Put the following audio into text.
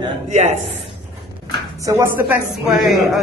Yes. So what's the best way?